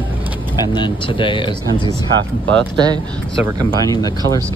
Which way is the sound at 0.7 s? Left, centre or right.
Centre.